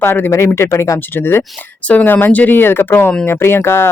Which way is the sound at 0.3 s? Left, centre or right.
Left.